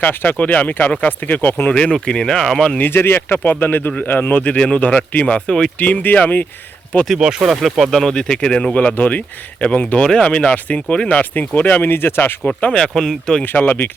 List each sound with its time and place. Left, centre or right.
0.0 s speech: left
1.8 s speech: centre
2.7 s speech: left; by 5.7 s centre
5.8 s speech: left
7.2 s speech: centre
7.5 s speech: centre; by 12.4 s left
12.5 s speech: centre
13.4 s speech: left